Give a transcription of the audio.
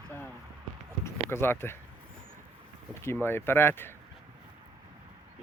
Так. Хочу показати. Такий має перед.